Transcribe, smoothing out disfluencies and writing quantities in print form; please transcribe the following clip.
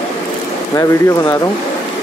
मैं वीडियो बना रहा हूँ।